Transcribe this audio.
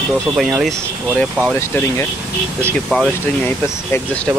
242 और ये power steering है, इसकी पावर स्टीयरिंग यहीं पे एडजस्टेबल।